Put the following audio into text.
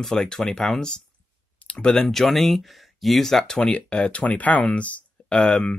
For like £20. But then Johnny used that £20.